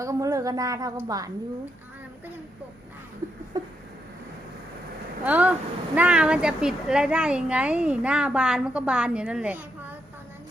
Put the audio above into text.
ก็มือเลิกก็หน้าเท่ากับบานอยู่ อ๋อแล้วมันก็ยังปกได้ เออ หน้ามันจะปิดอะไรได้ยังไง หน้าบานมันก็บานอยู่นั่นแหละ ไงเพราะตอนนั้น